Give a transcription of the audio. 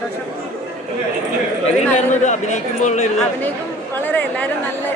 എങ്ങനെയുണ്ടായിരുന്നു ഇത് അഭിനയിക്കുമ്പോൾ ഉള്ള ഒരു അഭിനയിക്കും വളരെ എല്ലാവരും നല്ല.